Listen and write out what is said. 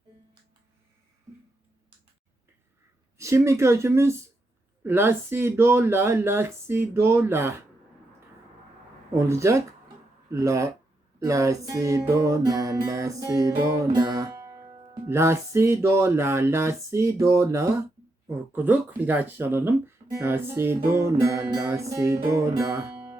Şimdiki ölçümüz la si do la la si do la olacak. La la si do la la si do la la si do la la si do la okuduk. Bir daha çalalım. La si do la la si do la.